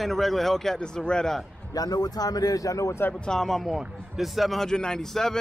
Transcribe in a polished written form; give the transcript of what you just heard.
Ain't a regular Hellcat, this is a red eye. Y'all know what time it is. Y'all know what type of time I'm on. This is 797.